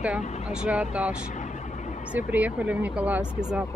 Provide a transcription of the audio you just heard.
Ажиотаж. Все приехали в Николаевский зоопарк.